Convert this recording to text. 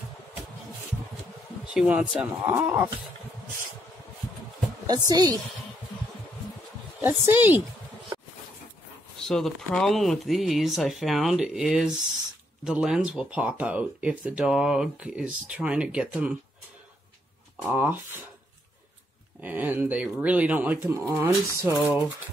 She wants them off. Let's see. Let's see. So the problem with these I found is the lens will pop out if the dog is trying to get them off, and they really don't like them on, so.